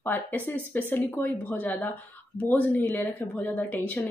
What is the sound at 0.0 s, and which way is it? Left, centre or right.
Speech, left.